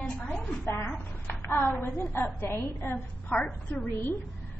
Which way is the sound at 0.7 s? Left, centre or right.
Left.